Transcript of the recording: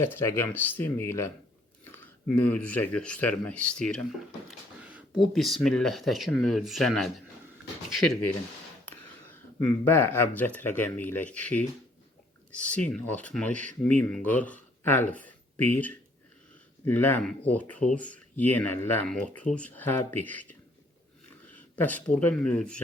Rəqəm sistemi ilə möcüzə göstərmək istəyirəm. Bu Bismilləhdəki möcüzə nədir? Fikir verin. B əbcəd rəqəmi ilə 2, Sin 60, Mim 40, Əlif 1, Ləm 30, yenə Ləm 30, Hə 5-dir. Bəs burada möcüzə